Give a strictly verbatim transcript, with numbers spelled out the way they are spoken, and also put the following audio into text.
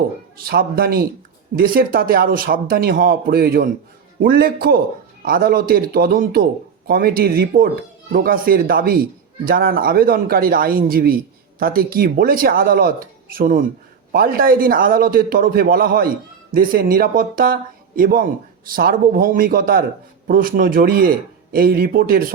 সাবধানী দেশের তাতে আরও সাবধানী হওয়া প্রয়োজন। উল্লেখ্য, আদালতের তদন্ত কমিটির রিপোর্ট প্রকাশের দাবি জানান আবেদনকারীর আইনজীবী। তাতে কি বলেছে আদালত, শুনুন। পাল্টা এদিন আদালতের তরফে বলা হয়, দেশের নিরাপত্তা এবং সার্বভৌমিকতার প্রশ্ন জড়িয়ে এই রিপোর্টের।